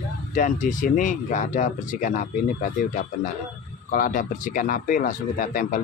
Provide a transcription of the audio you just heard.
Dan di sini nggak ada percikan api, ini berarti udah benar. Kalau ada percikan api langsung kita tempel.